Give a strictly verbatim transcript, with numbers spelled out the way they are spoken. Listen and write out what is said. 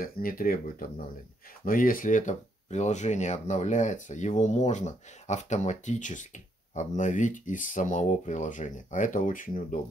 Не требует обновления. Но если это приложение обновляется, его можно автоматически обновить из самого приложения. А это очень удобно.